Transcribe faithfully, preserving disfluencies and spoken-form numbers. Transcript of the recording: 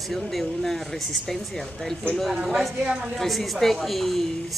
De una resistencia, ¿verdad? El pueblo de Honduras resiste y